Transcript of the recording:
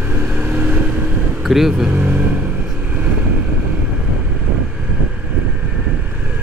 Incrível.